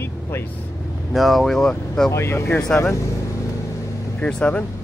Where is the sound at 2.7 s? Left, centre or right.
Centre.